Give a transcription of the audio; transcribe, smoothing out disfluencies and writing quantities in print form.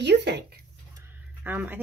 You think? I